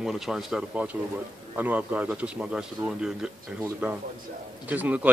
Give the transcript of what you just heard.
I'm going to try and start a foul trouble, but I know I have guys. I trust my guys to go in there and hold it down. It doesn't look like.